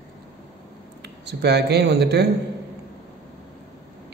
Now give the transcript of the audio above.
So இப்போ again வந்துட்டு.